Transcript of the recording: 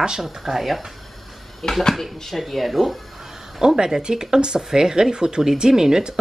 10 دقائق يطلق لي النشا ديالو، ومن بعد تيك نصفيه غير يفوتوا لي 10 minutes.